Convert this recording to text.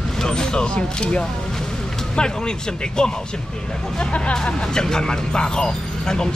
啰嗦。生气哦。莫讲你有性地，我嘛有性地来讲，正趁嘛200块，咱讲。